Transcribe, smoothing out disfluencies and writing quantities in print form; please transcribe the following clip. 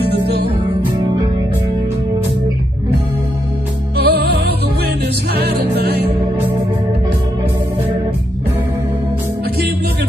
The door. Oh, the wind is high tonight. I keep looking.